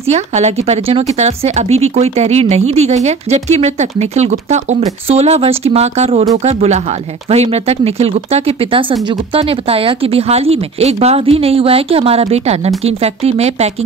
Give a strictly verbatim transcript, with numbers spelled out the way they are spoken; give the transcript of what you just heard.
दिया। हालांकि परिजनों की तरफ से अभी भी कोई तहरीर नहीं दी गई है, जबकि मृतक निखिल गुप्ता उम्र सोलह वर्ष की मां का रो रो कर बुरा हाल है। वहीं मृतक निखिल गुप्ता के पिता संजू गुप्ता ने बताया कि भी हाल ही में एक बार भी नहीं हुआ है कि हमारा बेटा नमकीन फैक्ट्री में पैकिंग।